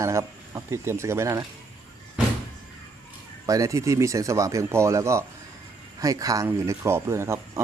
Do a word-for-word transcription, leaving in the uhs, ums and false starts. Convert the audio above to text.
นะครับเอาพี่เตรียมสแกนใบหน้านะ ไปในที่ที่มีแสงสว่างเพียงพอแล้วก็ ให้คางอยู่ในกรอบด้วยนะครับ